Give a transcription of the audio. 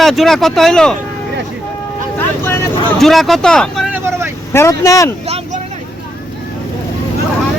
জোড়া কত হইলো? জোড়া কত? ফেরত নেন।